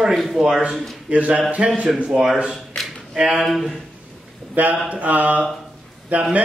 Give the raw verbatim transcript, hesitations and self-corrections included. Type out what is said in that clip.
Force is that tension force, and that, uh, that